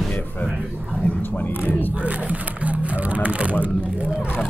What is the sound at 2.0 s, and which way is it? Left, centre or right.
Speech, right.